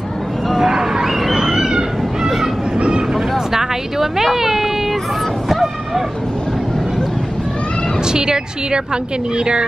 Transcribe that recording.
It's not how you do a maze. Cheater, cheater, pumpkin eater.